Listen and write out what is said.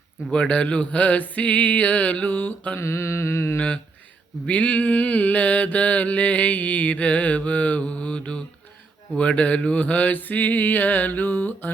ಒಡಲು ಹಸಿಯಲು ಅನ್ನ ವಿಲ್ಲದಲೇ ಇರಬಹುದು, ಒಡಲು ಹಸಿಯಲು.